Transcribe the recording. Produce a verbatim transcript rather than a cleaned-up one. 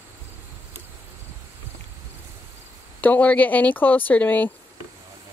Don't let her get any closer to me.